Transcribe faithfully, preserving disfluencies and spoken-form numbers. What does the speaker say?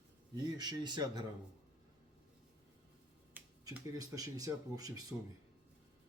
І шістдесят грамів. чотириста шістдесят в общей сумі.